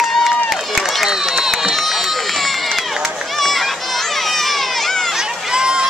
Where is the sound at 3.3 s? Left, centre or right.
Centre.